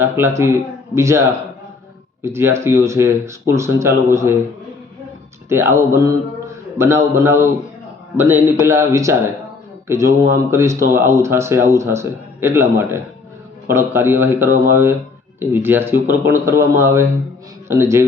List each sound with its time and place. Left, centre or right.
0.0 s speech: centre
2.2 s speech: centre
5.5 s speech: centre